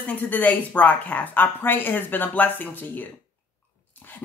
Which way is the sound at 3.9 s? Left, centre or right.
Left.